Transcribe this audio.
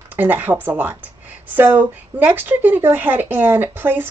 And that helps a lot. So next you're going to go ahead and place